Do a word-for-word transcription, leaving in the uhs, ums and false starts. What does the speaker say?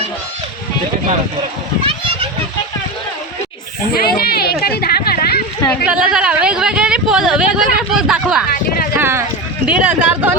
चला चला, वेगवेगळे पोज, वेगवेगळे पोज दाखवा. हा, दीड हजार, दोन.